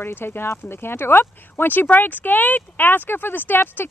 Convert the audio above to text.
Already taken off from the canter. Whoop! When she breaks gait, ask her for the steps to